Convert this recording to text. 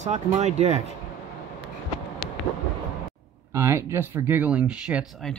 Suck my dick. Alright, just for giggling shits, I